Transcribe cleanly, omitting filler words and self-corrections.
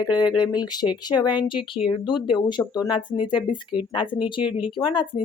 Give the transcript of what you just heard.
वेगळे वेगळे मिल्कशेक, शेवयांची खीर, दूध देऊ शकतो, नाचणीचे बिस्किट, नाचणीची इडली किंवा नाचणी.